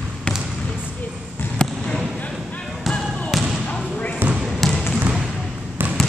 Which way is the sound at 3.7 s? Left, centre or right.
Left.